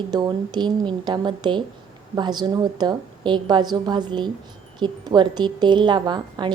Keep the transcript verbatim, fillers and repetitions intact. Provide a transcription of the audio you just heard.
दोन तीन मिनटामध्ये भाजून होतं. एक बाजू भाजली की वरती तेल लावा आणि.